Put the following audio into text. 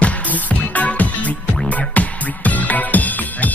(no speech)